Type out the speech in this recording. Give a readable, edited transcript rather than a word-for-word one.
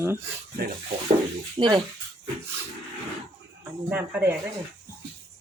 ได้ละของอยู่ นี่เลย อันนี้น้ำปลาแดกได้นี่